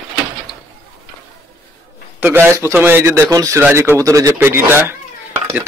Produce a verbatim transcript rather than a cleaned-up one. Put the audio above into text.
তো গাইস, প্রথমে এই যে দেখুন সিরাজি কবুতরের যে পেটিটা, যে।